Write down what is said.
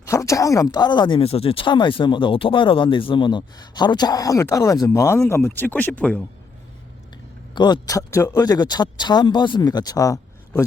하루 종일 한번 따라다니면서 차만 있으면 오토바이라도 한 대 있으면 하루 종일 따라다니면서 뭐 하는가 한번 찍고 싶어요. 어제 그 차 한 봤습니까? 차.